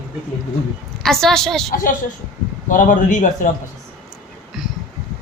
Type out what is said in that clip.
আসো আসো আসো। আসো আসো আসো। তোর আবার রিভার্সের অভ্যাস আছে।